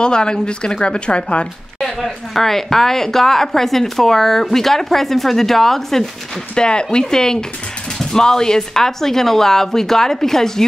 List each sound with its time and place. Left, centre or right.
0.0 s speech: left
1.8 s a sound: centre
2.0 s a woman's voice: centre
6.5 s a woman's voice: left